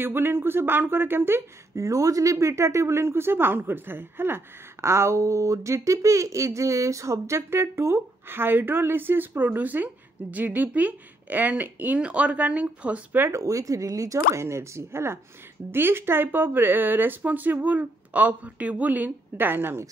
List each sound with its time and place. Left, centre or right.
0.0 s speech: right
1.8 s speech: right; by 13.2 s centre
13.2 s speech: right